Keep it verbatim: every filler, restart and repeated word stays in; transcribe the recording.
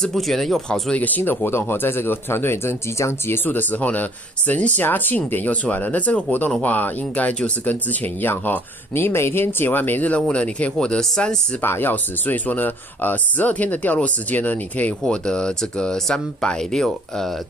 知不觉呢，又跑出了一个新的活动哈，在这个团队远征即将结束的时候呢，神侠庆典又出来了。那这个活动的话，应该就是跟之前一样哈，你每天解完每日任务呢，你可以获得三十把钥匙。所以说呢，呃，十二天的掉落时间呢，你可以获得这个三百六呃。